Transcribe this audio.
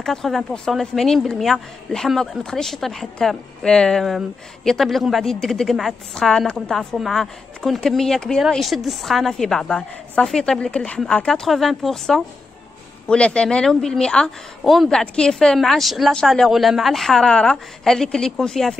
80% ولا 80%. اللحم ما تخليش يطيب حتى يطيب لكم بعد يدقدق مع السخانه، راكم تعرفوا مع تكون كمية كبيرة يشد السخانه في بعضها، صافي يطيب لك اللحم 80% ولا 80%. ومن بعد كيف مع la chaleur ولا مع الحرارة هذيك اللي يكون فيها.